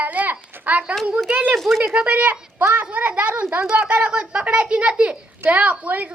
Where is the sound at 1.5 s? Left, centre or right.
Centre.